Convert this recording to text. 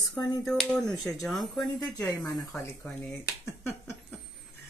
کنید و نوش جان کنید و جای من خالی کنید.